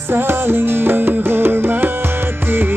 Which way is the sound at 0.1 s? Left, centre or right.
Right.